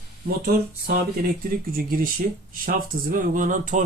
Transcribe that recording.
Motor sabit elektrik gücü girişi, şaft hızı ve uygulanan tork.